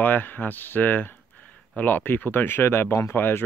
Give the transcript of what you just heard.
As a lot of people don't show their bonfires.